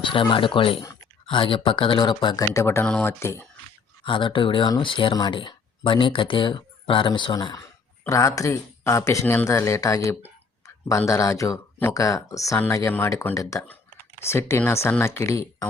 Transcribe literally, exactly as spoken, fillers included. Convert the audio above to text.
Subscribe ಮಾಡಿಕೊಳ್ಳಿ. ಹಾಗೆ ಪಕ್ಕದಲ್ಲಿರುವ ಪ ಗಂಟೆ ಬಟನನ್ನು ಒತ್ತಿ. ಆದಷ್ಟು ವಿಡಿಯೋವನ್ನು ಶೇರ್ ಮಾಡಿ. ಬನ್ನಿ, ಕತೆ ಪ್ರಾರಂಭಿಸೋಣ. ರಾತ್ರಿ ಆಫೀಸಿನಿಂದ ಲೇಟಾಗಿ ಬಂದ ರಾಜು ಮುಖ ಸಣ್ಣಗೆ ಮಾಡಿಕೊಂಡಿದ್ದ. ಸಿಟ್ಟಿನ ಸಣ್ಣ ಕಿಡಿ.